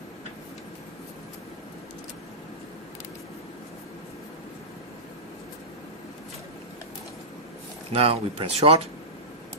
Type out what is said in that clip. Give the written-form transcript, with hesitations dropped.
Now we press short.